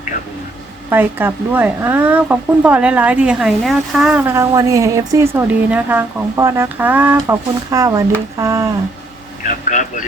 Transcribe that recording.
ครับผม ไปกลับด้วย อ้าว ขอบคุณพ่อหลาย ๆ ที่ให้แนวทางนะคะ วันนี้ให้ FC สวัสดีแนวทางของพ่อนะคะ ขอบคุณค่ะสวัสดีค่ะ ครับครับสวัสดี